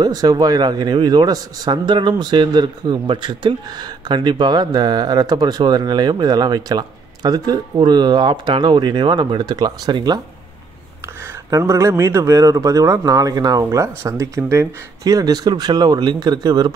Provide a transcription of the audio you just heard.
செவ்வாய் ராகு இணைவு, இதோட சந்திரனும் சேர்ந்திருக்கும் பட்சத்தில் கண்டிப்பாக அந்த இரத்த பரிசோதனை நிலையம் இதெல்லாம் வைக்கலாம். அதுக்கு ஒரு ஆப்டான ஒரு இணைவாக நம்ம எடுத்துக்கலாம். சரிங்களா நண்பர்களே, மீண்டும் வேறொரு பதிவுடன் நாளைக்கு நான் உங்களை சந்திக்கின்றேன். கீழே டிஸ்கிரிப்ஷனில் ஒரு லிங்க் இருக்குது. விருப்பம்.